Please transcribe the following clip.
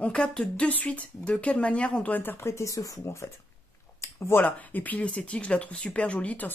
On capte de suite de quelle manière on doit interpréter ce fou, en fait. Voilà. Et puis l'esthétique, je la trouve super jolie. De toute